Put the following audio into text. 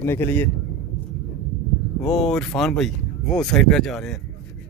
करने के लिए। वो इरफान भाई वो साइड पर जा रहे हैं।